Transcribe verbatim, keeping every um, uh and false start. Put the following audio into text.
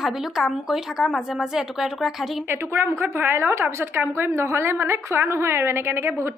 ভাবিলোঁ কাম কৰি থকাৰ মাজে মাজে এটুকুৰা এটুকুৰা খাই থাকিম। এটুকুৰা মুখত ভৰাই লওঁ, তাৰপিছত কাম কৰিম, নহ'লে মানে খোৱা নহয় আৰু এনেকৈ এনেকৈ বহুত।